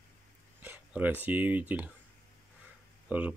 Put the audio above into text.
Рассеиватель. Тоже.